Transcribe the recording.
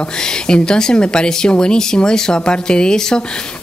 Entonces me pareció buenísimo eso. Aparte de eso,